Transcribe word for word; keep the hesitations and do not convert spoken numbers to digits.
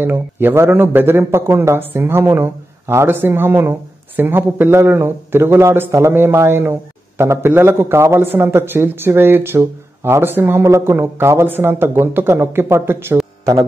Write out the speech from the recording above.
ఎవరును బెదిరింపకుండా సింహమును ఆడుసింహమును సింహపు పిల్లలను తిరుగులాడు స్థలమేమాయెను? తన పిల్లలకు కావలసినంత చీల్చివేయుచు ఆడుసింహములకును కావలసినంత గొంతుక నొక్కిపట్టుచు తన.